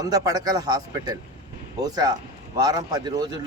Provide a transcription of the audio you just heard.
100 పడకల హాస్పిటల్ బహుశా వారం 10 రోజుల్లో.